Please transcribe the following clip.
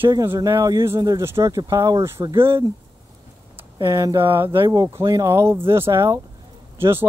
Chickens are now using their destructive powers for good, and they will clean all of this out just